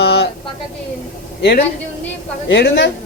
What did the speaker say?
పక్కకి ఏడు నంది ఉంది, పక్కకి ఏడుందా?